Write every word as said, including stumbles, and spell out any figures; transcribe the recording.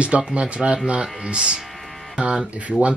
This document right now is, and if you want.